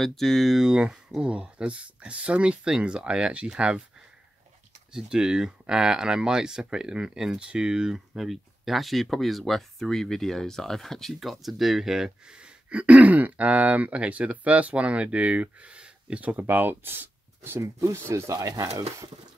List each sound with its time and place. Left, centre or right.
0.0 s speech: centre
4.9 s speech: centre; by 18.4 s right
18.4 s speech: right